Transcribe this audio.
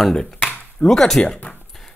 100. Look at here.